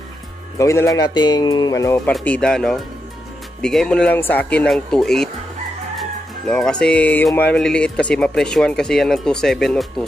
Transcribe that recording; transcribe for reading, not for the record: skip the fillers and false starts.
Gawin na lang nating ano, partida, no. Bigay mo na lang sa akin ng 2.8, no, kasi yung maliliit kasi mapresyuhan kasi yan ng 2.7 o.